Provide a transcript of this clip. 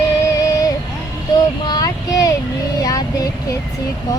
তোমাকে নিয়া দেখেছি।